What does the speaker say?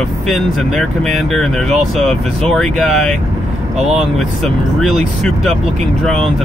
Finns and their commander, and there's also a Visori guy, along with some really souped up looking drones.